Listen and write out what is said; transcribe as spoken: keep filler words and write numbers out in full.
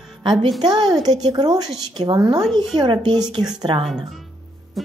Обитают эти крошечки во многих европейских странах.